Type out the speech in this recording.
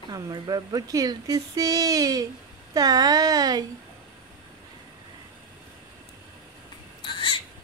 আমার বাবা খেলতেছে তাই।